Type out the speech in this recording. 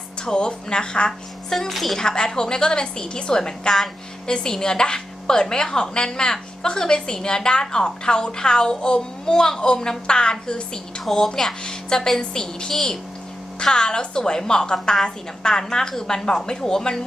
Taupe นะคะซึ่งสี Tough as Taupe เนี่ยก็จะเป็นสีที่สวยเหมือนกัน เป็นสีเนื้อด้าน เปิดไม่ออกแน่นมาก ก็คือเป็นสีเนื้อด้านออกเทาๆ อมม่วง อมน้ำตาล คือสี taupe เนี่ย จะเป็นสีที่ ทาแล้วสวยเหมาะกับตาสีน้ำตาลมาก คือมันบอกไม่ถูกว่ามัน